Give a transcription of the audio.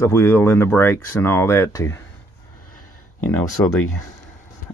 The wheel and the brakes and all that to, you know, so the